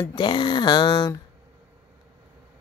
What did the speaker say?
Down.